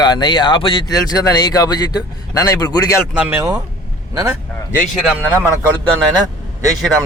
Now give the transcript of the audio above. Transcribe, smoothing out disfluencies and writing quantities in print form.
నెయ్యి ఆపోజిట్ తెలుసు కదా, నెయ్యికి ఆపోజిట్ నాన్న. ఇప్పుడు గుడికి వెళ్తున్నాం మేము నాన్న. జై శ్రీరామ్ నాన్న, మనం కలుద్దాం నాయన. జై శ్రీరామ్.